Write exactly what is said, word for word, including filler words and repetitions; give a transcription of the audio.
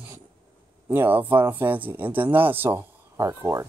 you know, of Final Fantasy into not so hardcore.